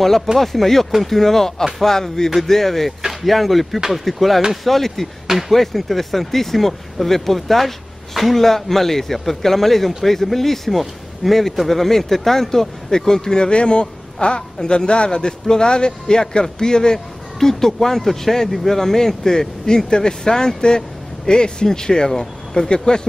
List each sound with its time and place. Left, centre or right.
0.4 s a man's voice: centre
3.0 s a sound: centre
3.3 s a man's voice: centre